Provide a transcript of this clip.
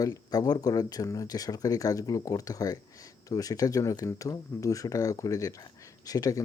ব্যবহার করার জন্য যে সরকারি কাজগুলো করতে হয়, তো সেটার জন্য কিন্তু 200 টাকা করে যেটা, সেটা কিন্তু।